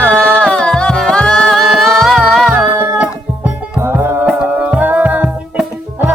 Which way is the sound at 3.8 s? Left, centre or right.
Right.